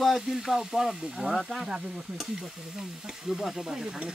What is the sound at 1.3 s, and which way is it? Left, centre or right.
Stir, centre.